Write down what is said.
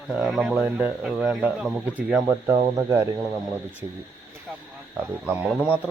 നമ്മളതിന്റെ വേണ്ട നമുക്ക് ചെയ്യാൻ പറ്റാവുന്ന കാര്യങ്ങൾ നമ്മളത് ചെയ്യും. അത് നമ്മളെന്ന് മാത്രം.